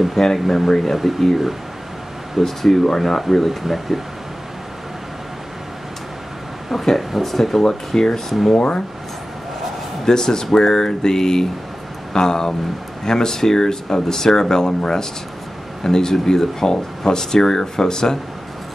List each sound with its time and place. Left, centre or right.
0.1 s speech: centre
2.4 s speech: centre
3.3 s speech: centre
7.0 s speech: centre
7.6 s speech: centre
8.3 s speech: centre
8.5 s speech: left
10.0 s speech: centre